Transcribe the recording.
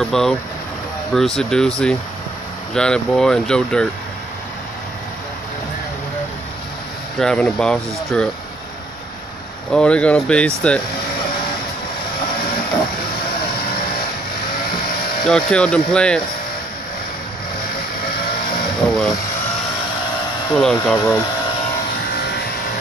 Turbo, Brucey Deucey, Johnny Boy, and Joe Dirt. Driving the boss's truck. Oh, they're gonna beast it. Y'all killed them plants. Oh well. We'll uncover them.